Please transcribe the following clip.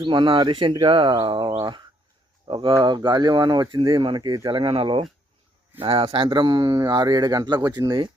మొన్న రీసెంట్గా ఒక గాలివాన వచ్చింది మనకి తెలంగాణలో. సాయంత్రం 6-7 గంటలకు వచ్చింది.